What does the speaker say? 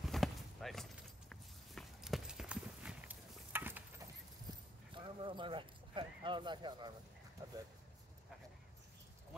Nice. Armor on my right side. Oh, I'm not counting armor. I'm dead. Okay.